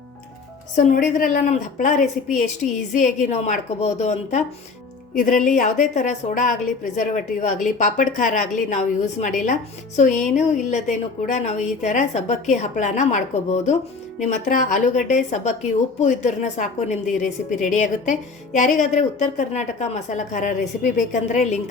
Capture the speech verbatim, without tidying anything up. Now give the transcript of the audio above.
So ನೋಡಿದ್ರಲ್ಲ, ನಮ್ದು ಹಪ್ಪಳ ರೆಸಿಪಿ ಎಷ್ಟು ಈಸಿಯಾಗಿ ನಾವು ಮಾಡ್ಕೋಬೋದು ಅಂತ. ಇದರಲ್ಲಿ ಯಾವುದೇ ಥರ ಸೋಡಾ ಆಗಲಿ, ಪ್ರಿಸರ್ವೇಟಿವ್ ಆಗಲಿ, ಪಾಪಡ್ ಖಾರ ಆಗಲಿ ನಾವು ಯೂಸ್ ಮಾಡಿಲ್ಲ. ಸೊ ಏನೂ ಇಲ್ಲದೇನೂ ಕೂಡ ನಾವು ಈ ಥರ ಸಬ್ಬಕ್ಕಿ ಹಪ್ಪಳನ ಮಾಡ್ಕೋಬೋದು. ನಿಮ್ಮ ಹತ್ರ ಆಲೂಗಡ್ಡೆ, ಸಬ್ಬಕ್ಕಿ, ಉಪ್ಪು ಇದ್ರನ್ನ ಸಾಕು, ನಿಮ್ಮದು ಈ ರೆಸಿಪಿ ರೆಡಿ ಆಗುತ್ತೆ. ಯಾರಿಗಾದರೆ ಉತ್ತರ ಕರ್ನಾಟಕ ಮಸಾಲ ಖಾರ ರೆಸಿಪಿ ಬೇಕಂದರೆ ಲಿಂಕ್.